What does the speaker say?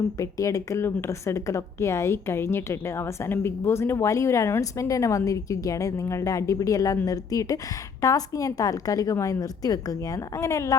പെട്ടിയെടുക്കലും dress എടുക്കലൊക്കെ ആയി കഴിഞ്ഞിട്ടുണ്ട്. അവസാനം ബിഗ് ബോസിന്റെ വലിയൊരു അനൗൺസ്മെൻറ്റ് തന്നെ വന്നിരിക്കുകയാണ്. നിങ്ങളുടെ അടിപിടിയെല്ലാം നിർത്തിയിട്ട് ടാസ്ക് ഞാൻ താൽക്കാലികമായി നിർത്തിവെക്കുകയാണ്. അങ്ങനെ.